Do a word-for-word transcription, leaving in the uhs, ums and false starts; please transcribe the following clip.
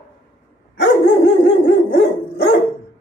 (no speech)